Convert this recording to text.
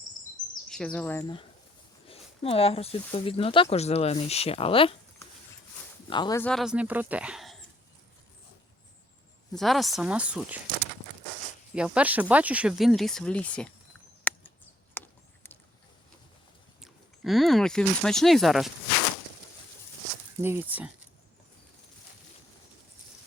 Ще зелена. Ну, і агрус, відповідно, також зелений ще, але зараз не про те. Зараз сама суть. Я вперше бачу, щоб він ріс в лісі. Який він смачний зараз. Дивіться.